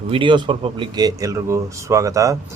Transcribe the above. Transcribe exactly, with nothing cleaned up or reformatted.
Videos for ಪಬ್ಲಿಕ್ಗೆ ಎಲ್ರಿಗೂ ಸ್ವಾಗತ.